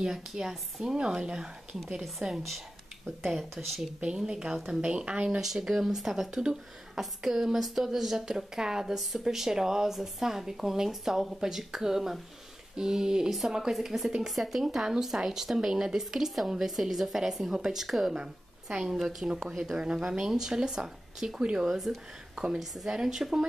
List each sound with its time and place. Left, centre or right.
0.0 s speech: centre
2.0 s speech: centre
3.6 s a woman's voice: centre
5.4 s speech: centre
18.1 s a sound: right
19.0 s speech: centre